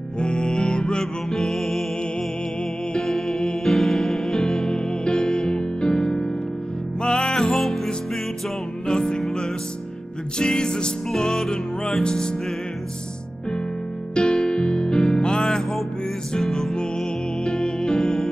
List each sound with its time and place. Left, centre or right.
0.2 s music: left
1.3 s music: centre
3.0 s music: centre
4.7 s music: left; by 7.9 s centre
8.8 s music: left
10.4 s music: left
11.1 s music: centre
12.0 s music: left
14.1 s music: left
16.3 s music: centre
17.5 s music: left